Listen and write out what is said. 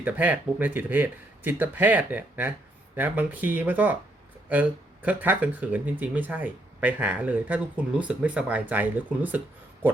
ตแพทย์ปุ๊บนะจิตแพทย์เนี่ยนะบางทีมันก็ เออคักคักเขินๆจริง ๆ ไม่ใช่ไปหาเลย ถ้าคุณรู้สึกไม่สบายใจ หรือคุณรู้สึกกด